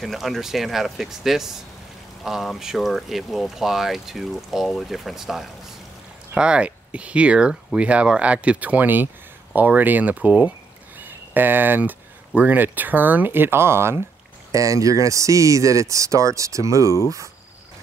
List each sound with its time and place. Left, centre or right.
0.0 s speech: centre; by 13.9 s right
14.5 s speech: right